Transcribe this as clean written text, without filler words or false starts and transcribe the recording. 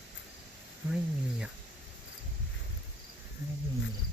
ไม่มีอ่ะ ไม่มี